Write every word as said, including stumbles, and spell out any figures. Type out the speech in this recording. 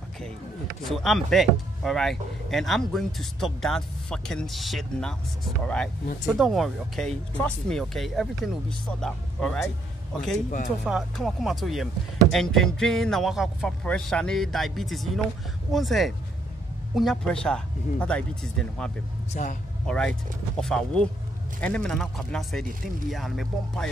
Okay. So I'm back, all right, and I'm going to stop that fucking shit nonsense, all right? So don't worry, okay? Trust me, okay? Everything will be sorted out, all right? Okay? Nti ɔfa kama kama to yam and dwendwen na wakɔ akɔfa pressure ne diabetes, you know, wɔn sɛ wonya pressure na diabetes de ne ho abɛm. Saa. Alright, ɔfa wo ɛne me nana Kwabena sɛ deɛ tem biara no mebɔ mpaeɛ.